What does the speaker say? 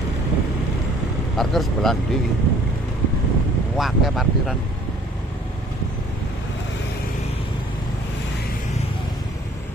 Parkir sebelah ndi? Wakeh parkiran.